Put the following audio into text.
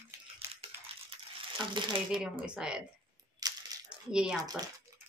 अब दिखाई दे रहे होंगे शायद, ये यहाँ पर।